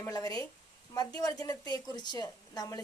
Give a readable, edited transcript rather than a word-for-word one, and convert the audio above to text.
പ്രിയമുള്ളവരെ, മദ്യവർജനത്തെക്കുറിച്ച് നമ്മൾ